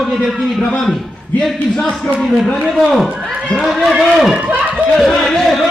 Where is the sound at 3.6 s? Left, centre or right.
Centre.